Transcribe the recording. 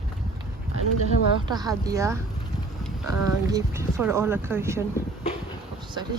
আর দেখলাম আর একটা হাদিয়া, gift for all occasion, sorry.